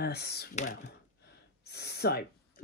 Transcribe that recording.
As well. So